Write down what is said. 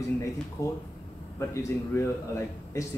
Using native code, but using real like.